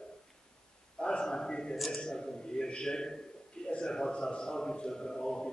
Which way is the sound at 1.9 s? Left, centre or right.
Centre.